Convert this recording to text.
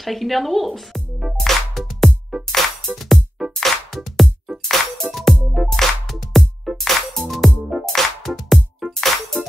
Taking down the walls.